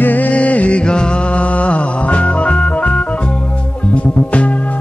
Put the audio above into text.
Geyga.